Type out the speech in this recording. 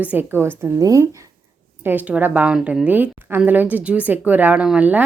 Juice ఎక్కువ వస్తుంది, taste కూడా బాగుంటుంది. అందులోంచి జ్యూస్ ఎక్కువ రావడం వల్ల.